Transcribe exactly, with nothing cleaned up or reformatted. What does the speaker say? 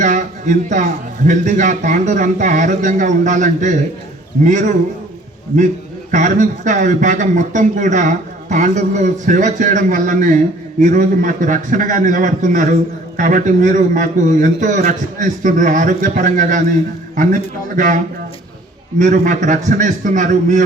ఇంత హెల్తీగా తాండూరు అంతా ఆరోగ్యంగా ఉండాలంటే మీరు మీ కార్మిక విభాగం మొత్తం కూడా తాండూరులో సేవ చేయడం వల్లనే ఈరోజు మాకు రక్షణగా నిలబడుతున్నారు. కాబట్టి మీరు మాకు ఎంతో రక్షణ ఇస్తున్నారు. ఆరోగ్యపరంగా కానీ అన్ని విధాలుగా మీరు మాకు రక్షణ ఇస్తున్నారు. మీ.